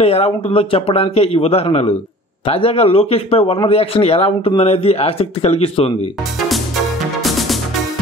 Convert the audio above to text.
ఎలా ఉంటుందో చెప్పడానికే ఈ ఉదాహరణలు. తాజాగా లోకేష్ పై వర్మ రియాక్షన్ ఎలా ఉంటుందనేది ఆసక్తి కలిగిస్తోంది.